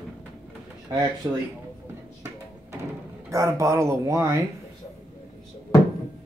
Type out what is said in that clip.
I actually got a bottle of wine.